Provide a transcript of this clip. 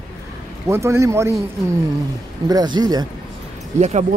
O Antônio, ele mora em Brasília e acabou